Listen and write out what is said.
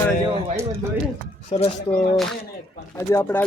સરસ. તો આજે આપણે.